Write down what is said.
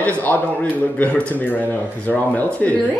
They just all don't really look good to me right now because they're all melted. Really?